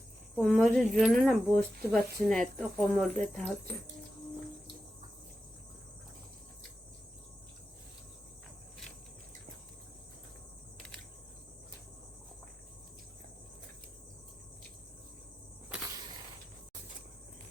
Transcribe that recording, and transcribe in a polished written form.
কোমরের জন্য না বসতে পারছি না, এত কোমর ব্যথা হচ্ছে।